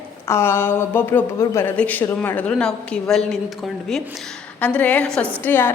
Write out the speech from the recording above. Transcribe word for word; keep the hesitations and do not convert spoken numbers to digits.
ಒಬ್ಬೊಬ್ಬರು ಒಬ್ಬೊಬ್ಬರು ಬರೋದಕ್ಕೆ ಶುರು ಮಾಡಿದ್ರು. ನಾವು ಕ್ಯೂವಲ್ಲಿ ನಿಂತ್ಕೊಂಡ್ವಿ. ಅಂದರೆ ಫಸ್ಟ್ ಯಾರು.